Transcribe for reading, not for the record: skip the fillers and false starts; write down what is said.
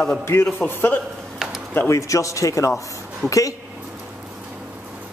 Have a beautiful fillet that we've just taken off, okay?